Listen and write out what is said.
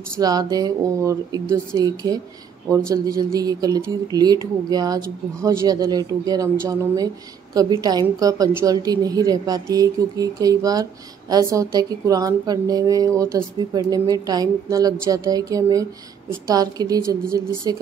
सलाद है और एक दो सेक है और जल्दी जल्दी ये कर लेती हूँ। लेट हो गया आज, बहुत ज़्यादा लेट हो गया। रमज़ानों में कभी टाइम का पंक्चुअलिटी नहीं रह पाती है, क्योंकि कई बार ऐसा होता है कि कुरान पढ़ने में और तस्बीह पढ़ने में टाइम इतना लग जाता है कि हमें इफ्तार के लिए जल्दी जल्दी से।